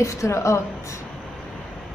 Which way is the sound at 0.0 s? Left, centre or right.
Left.